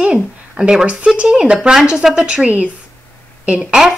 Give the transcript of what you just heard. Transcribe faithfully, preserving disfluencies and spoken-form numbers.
In, and they were sitting in the branches of the trees. In F.